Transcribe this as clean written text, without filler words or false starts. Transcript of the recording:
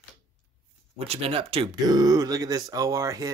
What you been up to? Dude, look at this OR hit.